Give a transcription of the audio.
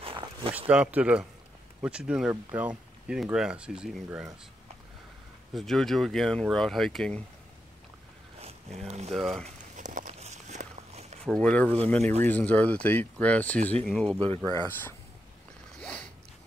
We're stopped at a, what you doing there, Pal? Eating grass. He's eating grass. This is JoJo again. We're out hiking. And for whatever the many reasons are that they eat grass, he's eating a little bit of grass.